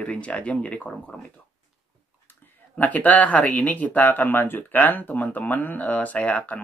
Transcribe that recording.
Dirinci aja menjadi kolom-kolom itu. Nah, kita hari ini kita akan melanjutkan, teman-teman, saya akan